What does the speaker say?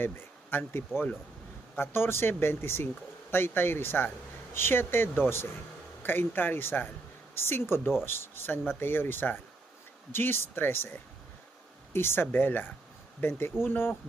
Antipolo, 14-25, Taytay Rizal, 7-12, Cainta Rizal, 5-2, San Mateo Rizal, 10-13, Isabela, 21.